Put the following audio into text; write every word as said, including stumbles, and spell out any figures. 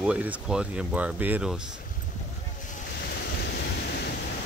What it is called here in Barbados.